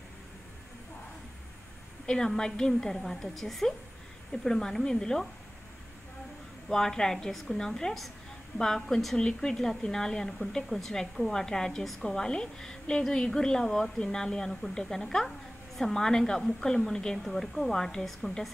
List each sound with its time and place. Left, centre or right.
2.0 s a woman's voice: centre
6.7 s a woman's voice: centre